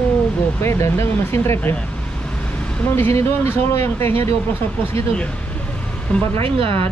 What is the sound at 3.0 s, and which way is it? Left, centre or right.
Speech, left.